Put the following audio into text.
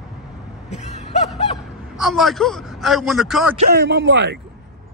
I'm like, who? Hey, when the car came, I'm like,